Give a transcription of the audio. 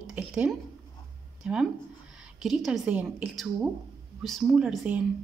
ال 10، تمام، greater than ال 2 و smaller than.